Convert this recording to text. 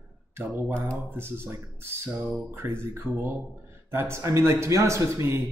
Double wow. This is like so crazy cool. That's, I mean, like, to be honest with me,